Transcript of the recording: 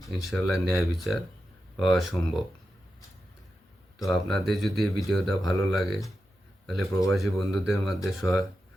ইনশাল্লাহ ন্যায় বিচার পাওয়া সম্ভব। তো আপনাদের যদি এই ভিডিওটা ভালো লাগে, তাহলে প্রবাসী বন্ধুদের মধ্যে।